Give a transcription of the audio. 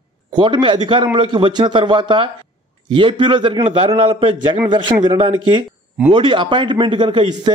కూటమి అధికారంలోకి వచ్చిన తర్వాత ఏపీలో జరిగిన దారుణాలపై జగన్ వెర్షన్ వినడానికి మోడీ అపాయింట్మెంట్ కనుక ఇస్తే.